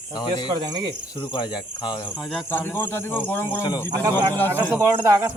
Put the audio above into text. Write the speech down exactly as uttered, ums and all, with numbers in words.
Test করা যাক নাকি? শুরু করা যাক, খাওয়া দাওয়া। তাড়াতাড়ি করো, তাড়াতাড়ি করো, গরম গরম জিভে আকাশ জল চলে আসছে। আকাশ বড়টা আকাশ।